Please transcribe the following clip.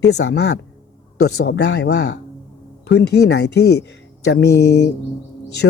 ที่สามารถตรวจสอบได้ว่า พื้นที่ไหนที่จะมี เชื้อ